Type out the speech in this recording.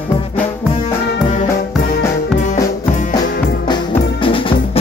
(no speech)